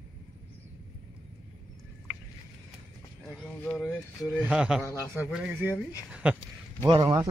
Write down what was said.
একদম জ্বরে চড়ে আশা করে গেছি আমি, বড় মাছ।